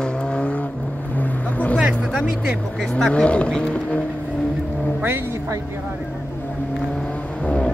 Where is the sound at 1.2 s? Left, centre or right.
Left.